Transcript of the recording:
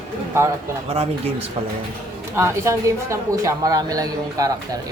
Power up ko na po. Maraming games pala yan. Isang games lang po siya, marami lang yung character.